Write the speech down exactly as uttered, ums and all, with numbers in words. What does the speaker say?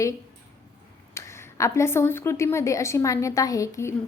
आपल्या संस्कृतीमध्ये अशी मान्यता आहे की.